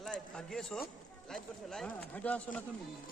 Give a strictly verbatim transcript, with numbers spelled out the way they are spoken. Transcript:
আগিয়ে এসো। হ্যাঁ, হেঁটে আসো না তুমি।